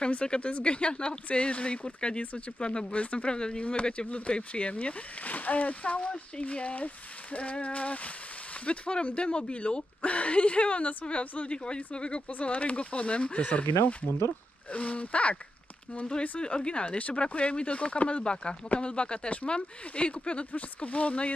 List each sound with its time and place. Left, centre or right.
0.4 s speech: left
2.9 s speech: left
3.3 s speech: left
4.1 s speech: left
5.9 s speech: left
8.6 s speech: left
11.5 s speech: left
12.3 s speech: left
13.4 s speech: left
18.2 s speech: left
20.5 s speech: left